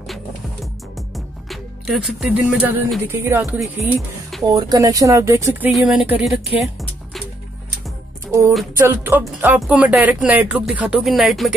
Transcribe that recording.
देख सकते हैं दिन में ज्यादा नहीं दिखेगी, रात को दिखेगी। और कनेक्शन आप देख सकते हैं ये मैंने कर ही रखे हैं। और चल तो अब आपको मैं direct night look दिखाता हूँ कि नाइट में।